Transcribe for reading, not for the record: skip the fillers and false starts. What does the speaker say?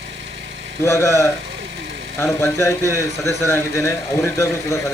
ಇವಾಗ ನಾನು ಪಂಚಾಯಿತಿ ಸದಸ್ಯನಾಗಿದ್ದೇನೆ, ಅವರಿದ್ದಾಗಲೂ ಸುಧಾ.